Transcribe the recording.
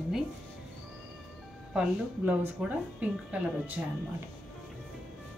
పళ్ళు బ్లౌజ్ కూడా pink colour వచ్చాయన్నమాట.